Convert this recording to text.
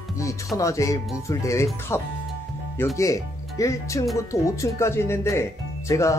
이 천하제일 무술대회 탑, 여기에 1층부터 5층까지 있는데 제가